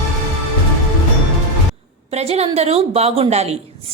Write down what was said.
ప్రజలందరూ బాగుండాలి.